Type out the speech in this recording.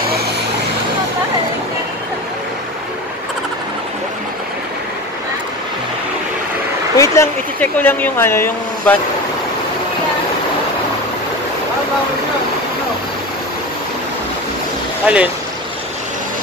Wait lang, i-check ko lang yung ano, yung bus. Alin?